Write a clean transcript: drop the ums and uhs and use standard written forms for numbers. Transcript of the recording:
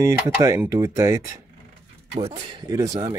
Need to tighten too tight, but it is.